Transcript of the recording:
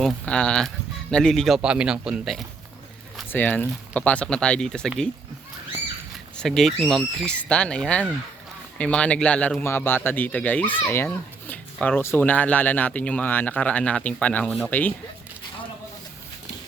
Naliligaw pa kami ng konti. So yan, papasok na tayo dito sa gate. Sa gate ni Ma'am Tristan, ayan. May mga naglalarong mga bata dito, guys. Ayan. Pero so naalala natin yung mga nakaraan nating panahon, okay?